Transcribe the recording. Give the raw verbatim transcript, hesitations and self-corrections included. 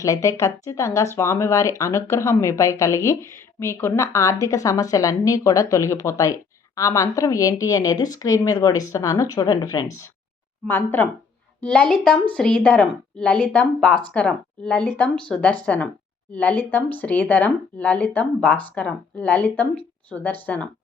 అట్లయితే ఖచ్చితంగా స్వామివారి అనుగ్రహం మీపై కలిగి మీకున్న ఆర్థిక సమస్యలన్నీ కూడా తొలగిపోతాయి. ఆ మంత్రం ఏంటి అనేది స్క్రీన్ మీద కూడా ఇస్తున్నాను, చూడండి ఫ్రెండ్స్. మంత్రం: లలితం శ్రీధరం లలితం భాస్కరం లలితం సుదర్శనం. లలితం శ్రీధరం లలితం భాస్కరం లలితం సుదర్శనం.